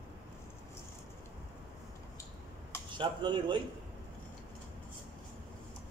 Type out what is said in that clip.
Sharp noli ruway.